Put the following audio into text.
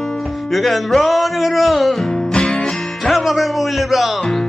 You can run, you can run. Tell my friend Willie Brown.